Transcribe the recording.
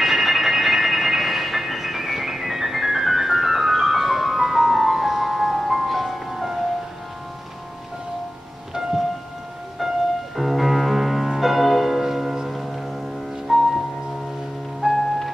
(no speech)